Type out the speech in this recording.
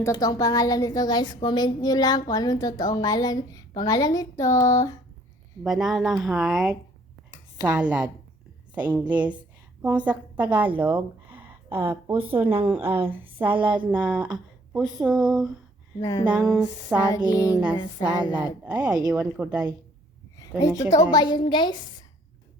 Totoong pangalan nito, guys, comment nyo lang kung anong totoong pangalan nito. Banana heart salad sa English. Kung sa Tagalog, puso ng salad na puso ng saging na salad. Ay, iwan ko day. Ito na siya, Ay, totoo ba guys. yun, guys?